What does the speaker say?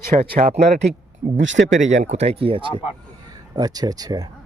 আচ্ছা আচ্ছা, আপনারা ঠিক বুঝতে পেরে যান কোথায় কি আছে। আচ্ছা আচ্ছা।